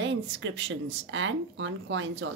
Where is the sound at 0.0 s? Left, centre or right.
Right.